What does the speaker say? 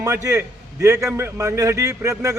कामाचे देयक मागण्यासाठी प्रयत्न.